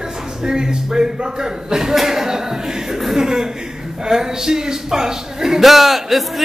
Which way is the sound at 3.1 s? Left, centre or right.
Right.